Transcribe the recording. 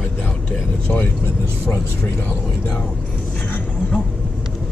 I doubt that. It's always been this front street all the way down. I don't know.